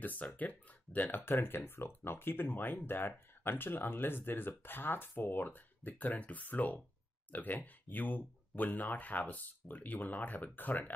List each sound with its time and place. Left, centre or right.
0.0 s speech: left